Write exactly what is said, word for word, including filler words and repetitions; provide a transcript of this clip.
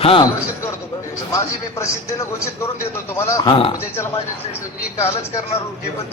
हा. घोषित करतो माझी मी प्रसिद्धीने घोषित करून देतो तुम्हाला. हा. उद्याच्याला माझे मी कालच करणार होती पण.